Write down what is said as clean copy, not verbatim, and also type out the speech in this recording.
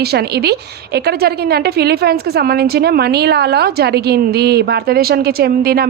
ఇది ఎక్కడ జరిగింది అంటే ఫిలిప్పైన్స్కి సంబంధించిన మనీలాలో జరిగింది. భారతదేశానికి చెందిన